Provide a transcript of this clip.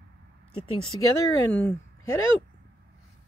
Get things together and head out.